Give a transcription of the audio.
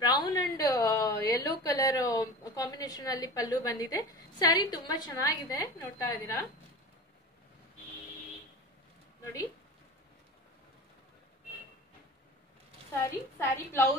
Brown and yellow colour combination ಅಲ್ಲಿ ಪಲ್ಲು ಬಂದಿದೆ. ಸ್ಯಾರಿ ತುಂಬಾ ಚೆನ್ನಾಗಿದೆ, ನೋಡ್ತಾ ಇದ್ದೀರಾ ನೋಡಿ. ಸ್ಯಾರಿ ಬ್ಲೌಸ್.